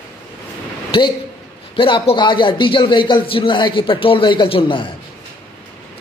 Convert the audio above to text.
ठीक, फिर आपको कहा गया डीजल व्हीकल चुनना है कि पेट्रोल व्हीकल चुनना है।